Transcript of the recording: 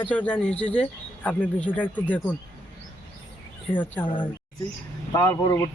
কাছেও জানিয়েছি যে আপনি বিষয়টা একটু দেখুন। এই হচ্ছে আমার। তার পরবর্তী।